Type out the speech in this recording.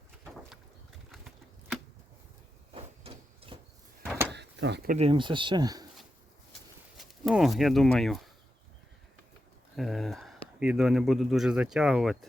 Так, подивимося ще. Ну, я думаю, відео не буду дуже затягувати.